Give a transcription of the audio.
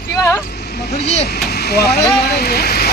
કેવા? મથુરજી.